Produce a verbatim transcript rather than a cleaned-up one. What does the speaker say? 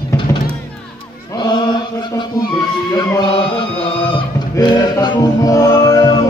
Fakatapu mo sia mahanga, e tapu mo.